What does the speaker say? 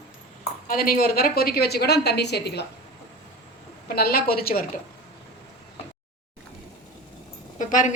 அதை நீங்கள் ஒரு தடவை கொதிக்க வச்சு கூட அந்த தண்ணி சேர்த்திக்கலாம். இப்போ நல்லா கொதிச்சு வரட்டும். இப்போ பாருங்கள்.